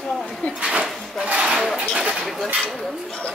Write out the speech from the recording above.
Пригласили.